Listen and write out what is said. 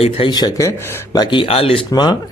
થઈ શકે. બાકી આ લિસ્ટમાં.